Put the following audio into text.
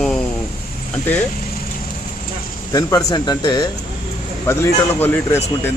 అంటే 10% అంటే 10 లీటర్లకు 1 లీటర్ వేసుకుంటే.